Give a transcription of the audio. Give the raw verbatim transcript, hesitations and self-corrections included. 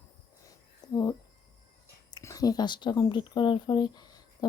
তো এই কাজটা কমপ্লিট করার পরে।